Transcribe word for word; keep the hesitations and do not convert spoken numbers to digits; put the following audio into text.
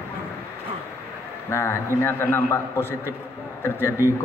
Nah, ini akan nampak positif terjadi.